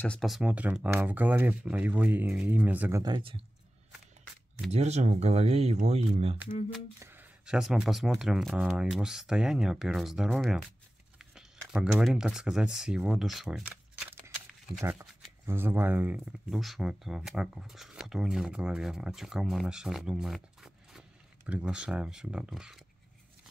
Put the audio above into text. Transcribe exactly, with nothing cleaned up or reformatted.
Сейчас посмотрим. А в голове его имя загадайте. Держим в голове его имя. Угу. Сейчас мы посмотрим а, его состояние, во-первых, здоровье. Поговорим, так сказать, с его душой. Итак, вызываю душу этого. А кто у нее в голове? О чем она сейчас думает? Приглашаем сюда душу.